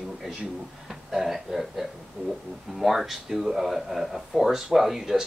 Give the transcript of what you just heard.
As you march through a forest, well, you just